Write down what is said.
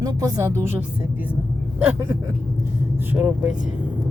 Ну, позаду вже все пізно. Що робити?